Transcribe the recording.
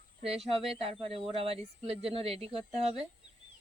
Fresh হবে, তারপরে ওর আবার স্কুলের জন্য রেডি করতে হবে।